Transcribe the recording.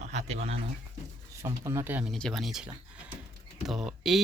হাতে বানানো, সম্পূর্ণটাই আমি নিজে বানিয়েছিলাম। তো এই।